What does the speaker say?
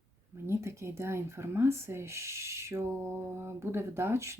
Мені таке йде інформація, що буде вдачно.